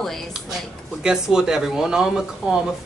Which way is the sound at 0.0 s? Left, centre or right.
Centre.